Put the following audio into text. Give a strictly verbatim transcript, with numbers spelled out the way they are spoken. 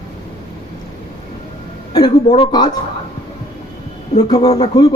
এটা খুব বড় কাজ, রক্ষা করাটা খুবই।